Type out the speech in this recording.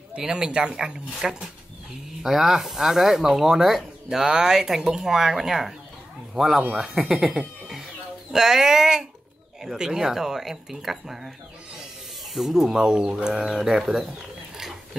Tí nữa mình ra mình ăn mình cắt. À đấy, màu ngon đấy. Đấy, thành bông hoa các bạn nhá. Hoa lòng à? Đấy. Em tính hết rồi, em tính cắt mà. Đúng đủ màu đẹp rồi đấy.